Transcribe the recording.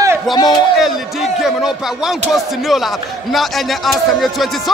Wɔn ɛlead game no by 1 goal to 0 a na ɛnyɛ asɛm yɛ 20.